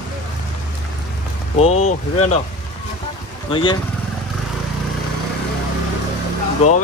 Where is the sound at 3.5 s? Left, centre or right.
Centre.